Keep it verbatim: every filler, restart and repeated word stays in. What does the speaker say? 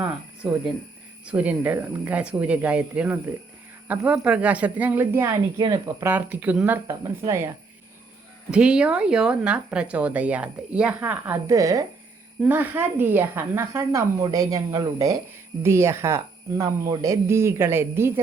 ആ സൂര്യൻ, സൂര്യന്റെ സൂര്യഗായത്രിയാണത്. അപ്പോൾ പ്രകാശത്തെ ഞങ്ങൾ ധ്യാനിക്കുകയാണ് ഇപ്പോൾ, പ്രാർത്ഥിക്കുന്നർത്ഥം മനസ്സിലായ? ധിയോ യോ ന പ്രചോദയാത്. യഹ അത്, നഹ ദിയഹ, നഹ നമ്മുടെ, ഞങ്ങളുടെ, ദിയഹ നമ്മുടെ, ദീകളെ, ദീ.